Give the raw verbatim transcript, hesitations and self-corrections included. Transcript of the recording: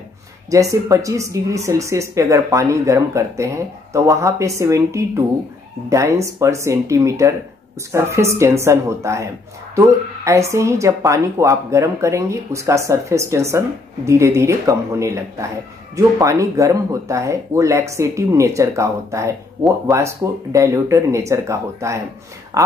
जैसे पच्चीस degree Celsius पे अगर पानी गर्म करते हैं तो वहाँ पे बहत्तर डाइन्स पर centimetre surface tension होता है। तो ऐसे ही जब पानी को आप गर्म करेंगे उसका सरफेस टेंशन धीरे धीरे कम होने लगता है। जो पानी गर्म होता है वो लैक्सेटिव नेचर का होता है, वो वास्कोडायलेटर नेचर का होता है। आप।